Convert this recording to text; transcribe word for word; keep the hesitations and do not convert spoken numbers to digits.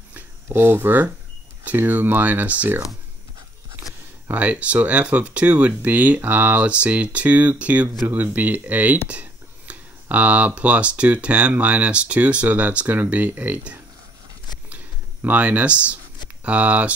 Over two minus zero. All right, so f of two would be, uh, let's see, two cubed would be eight, uh, plus two ten minus two, so that's gonna be eight. Minus, uh,